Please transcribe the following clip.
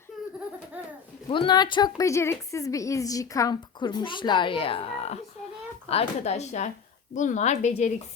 Bunlar çok beceriksiz bir izci kampı kurmuşlar ya. Arkadaşlar, bunlar beceriksiz.